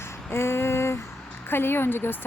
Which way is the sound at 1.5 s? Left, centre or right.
Left.